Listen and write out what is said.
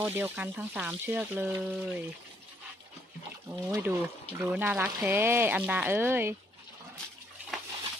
เดียวกันทั้งสามเชือกเลย โอ้ยดูดูน่ารักแท้อันดาเอ้ย